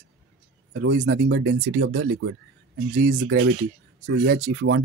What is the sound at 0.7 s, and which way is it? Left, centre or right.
Speech, right.